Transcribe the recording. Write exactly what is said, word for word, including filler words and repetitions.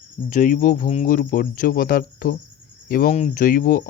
জৈব ভঙ্গুর বর্জ্য পদার্থ এবং জৈব।